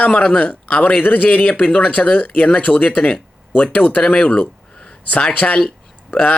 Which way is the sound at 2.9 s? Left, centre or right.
Left.